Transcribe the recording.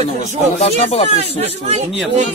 Она должна была присутствовать? Нет.